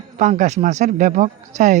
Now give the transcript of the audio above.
পাঙ্গাস মাছের ব্যাপক চাহিদা।